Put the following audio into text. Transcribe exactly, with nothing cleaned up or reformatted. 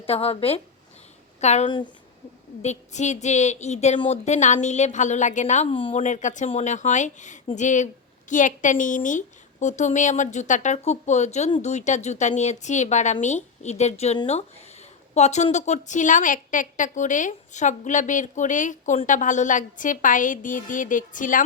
হবে, কারণ দেখছি যে ঈদের মধ্যে না নিলে ভালো লাগে না, মনের কাছে মনে হয় যে কি একটা নিই নি। প্রথমে আমার জুতাটার খুব প্রয়োজন, দুইটা জুতা নিয়েছি এবার আমি ঈদের জন্য। পছন্দ করছিলাম একটা একটা করে সবগুলা বের করে কোনটা ভালো লাগছে পায়ে দিয়ে দিয়ে দেখছিলাম।